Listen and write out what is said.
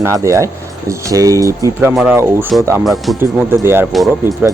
না দেয় সেই পিঁপড়া মারা ঔষধ আমরা খুঁটির মধ্যে দেওয়ার পরও পিঁপড়া।